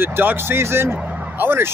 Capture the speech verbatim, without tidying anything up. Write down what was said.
The duck season, I want to.